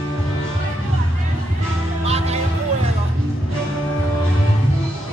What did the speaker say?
มาไกลทั้งคู่เลยเหรอ?